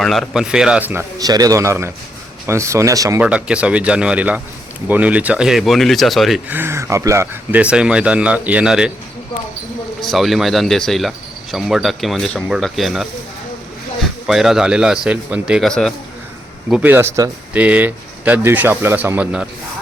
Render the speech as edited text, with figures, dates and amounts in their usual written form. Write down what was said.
पळणार, पण फेरा असणार, शर्यत होणार नाही. पण सोन्या 100% 26 जानेवारीला बोनिवलीच्या, सॉरी, आपला देसाई मैदानला येणार आहे. सावली मैदान देसाईला 100% म्हणजे 100% येणार. पैरा झालेला असेल, पण ते कसं गुपित असतं, ते त्याच दिवशी आपल्याला समजणार.